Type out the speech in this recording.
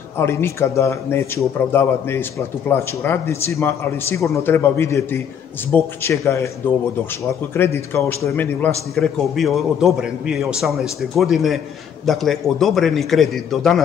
Ali nikada neću opravdavati neisplatu plaću radnicima, ali sigurno treba vidjeti zbog čega je do ovo došlo. Ako je kredit, kao što je meni vlasnik rekao, bio odobren 2018. godine, dakle odobreni kredit do danas.